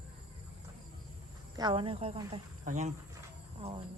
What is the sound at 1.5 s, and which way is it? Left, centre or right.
A woman's voice, centre.